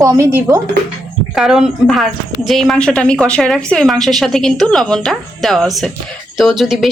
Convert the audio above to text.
কমই দিব, কারণ যেই মাংসটা আমি কষায় রাখছি ওই মাংসের সাথে কিন্তু লবণটা দেওয়া আছে। তো যদি বেশি